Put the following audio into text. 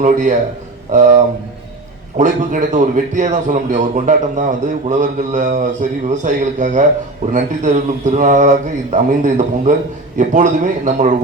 நம்மளுடைய உழைப்பு கிடைத்த ஒரு வெற்றியாக தான் சொல்ல முடியும். ஒரு கொண்டாட்டம் தான் வந்து உழவர்கள் சரி விவசாயிகளுக்காக ஒரு நன்றி தெரிவிக்கும் திருநாளாக அமைந்த இந்த பொங்கல் எப்பொழுதுமே நம்மளோட.